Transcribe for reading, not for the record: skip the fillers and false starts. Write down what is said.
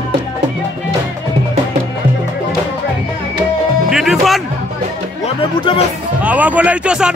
Ndindi fan. Wame bu tefes. A waago lay cosaan.